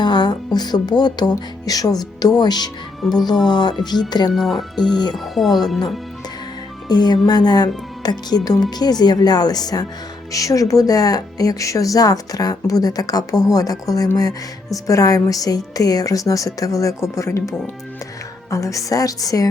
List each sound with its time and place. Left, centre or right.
0.0 s speech: left
3.0 s speech: centre
3.4 s speech: left
4.4 s speech: centre
6.8 s speech: left
10.3 s speech: left
18.5 s speech: left